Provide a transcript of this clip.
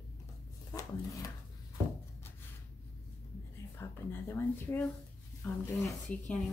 That one down. And then I pop another one through. Oh, I'm doing it so you can't even.